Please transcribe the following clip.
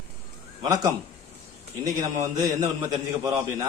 வணக்கம். இன்னைக்கு நம்ம வந்து என்ன உண்மை தெரிஞ்சுக்க போறோம் அப்படின்னா,